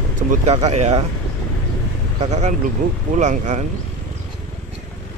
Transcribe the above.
Jemput kakak ya. Kakak kan belum pulang kan?